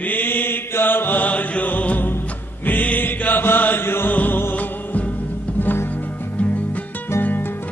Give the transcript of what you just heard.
Mi caballo, mi caballo.